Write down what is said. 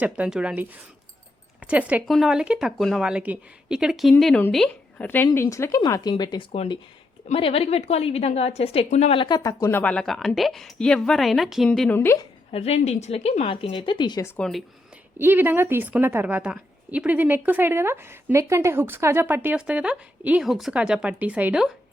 చెప్తాను చూడండి. చెస్ట్ ఎక్కువ ఉన్న వాళ్ళకి, తక్కువ ఉన్న వాళ్ళకి ఇక్కడ కింది నుండి 2 ఇంచులకి మార్కింగ్ పెట్టేసుకోండి. మరి ఎవరికి పెట్టుకోవాలి ఈ విధంగా? చెస్ట్ ఎక్కువ ఉన్న వాళ్ళకా తక్కువ ఉన్న వాళ్ళకా అంటే ఎవరైనా కింది నుండి 2 ఇంచులకి మార్కింగ్ అయితే తీసేసుకోండి. ఈ విధంగా తీసుకున్న తర్వాత ఇప్పుడు ఇది నెక్ సైడ్ కదా, నెక్ అంటే హుక్స్ కాజా పట్టీ వస్తుంది కదా, ఈ హుక్స్ కాజా పట్టీ సైడు.